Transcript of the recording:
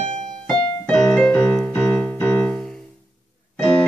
(no speech)